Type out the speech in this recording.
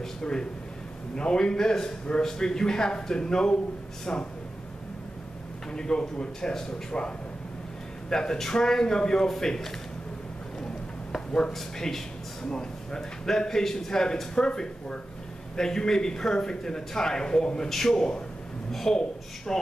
Verse 3. Knowing this, verse 3, you have to know something when you go through a test or trial, that the trying of your faith works patience. Come on. Let patience have its perfect work, that you may be perfect and entire, or mature, whole, strong.